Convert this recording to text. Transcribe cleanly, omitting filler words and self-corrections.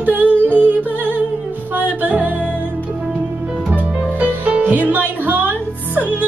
דער ליבע פֿאַרברענט אין מײַן האַרצן.